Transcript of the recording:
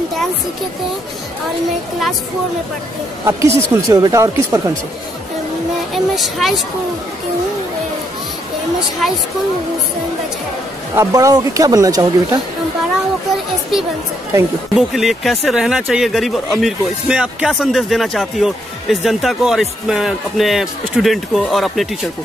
Dance सीखे थे और मैं क्लास 4 में पढ़ती हूँ। आप किस स्कूल से हो बेटा और किस प्रखंड से? मैं MS high school की हूँ, MS high school Hussainganj है। आप बड़ा होकर क्या बनना चाहोगे बेटा? हम बड़ा होकर SP बन सकते। Thank you. गरीबों के लिए कैसे रहना चाहिए गरीब और अमीर को, इसमें आप क्या संदेश देना चाहती हो इस जनता को और इस अपने स्टूडेंट को और अपने टीचर को?